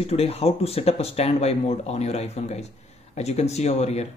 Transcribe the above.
Today how to set up a standby mode on your iPhone, guys. As you can see over here.